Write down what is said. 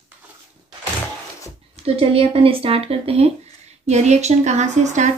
तो चलिए अपन स्टार्ट करते हैं। यह रिएक्शन कहाँ से स्टार्ट